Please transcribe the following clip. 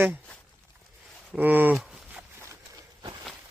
어.